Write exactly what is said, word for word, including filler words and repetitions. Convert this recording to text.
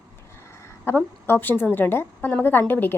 അപ്പം ഓപ്ഷൻസ് തന്നിട്ടുണ്ട്. അപ്പം നമുക്ക് കണ്ടുപിടിക്കണം.